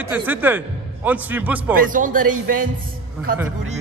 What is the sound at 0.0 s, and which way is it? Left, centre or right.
A man's voice, centre.